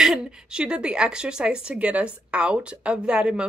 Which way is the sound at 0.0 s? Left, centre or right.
Centre.